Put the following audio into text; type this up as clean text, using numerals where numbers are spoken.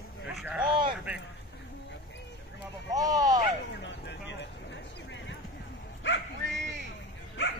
Good job. 1, 5, 3.